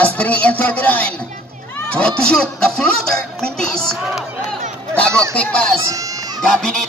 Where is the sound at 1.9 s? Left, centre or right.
Centre.